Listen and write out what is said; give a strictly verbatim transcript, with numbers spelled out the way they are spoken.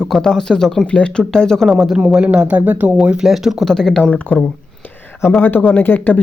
তো কথা হচ্ছে, যখন প্লে স্টোরটাই যখন আমাদের মোবাইলে না থাকবে, তো ওই প্লে স্টোর কোথা থেকে ডাউনলোড করব। আমরা হয়তো অনেকে একটা।